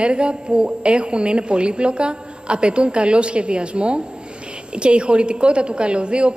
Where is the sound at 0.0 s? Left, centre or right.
Right.